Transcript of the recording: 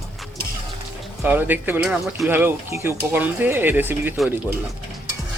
তাহলে দেখতে পেলেন আমরা কীভাবে কী কী উপকরণ দিয়ে এই রেসিপিটি তৈরি করলাম।